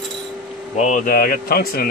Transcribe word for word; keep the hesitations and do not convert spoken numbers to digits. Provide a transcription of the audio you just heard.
Well, uh, I got tungsten in